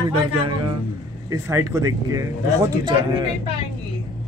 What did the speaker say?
डर जाएगा इस हाइट को देख के, बहुत ऊंचा है।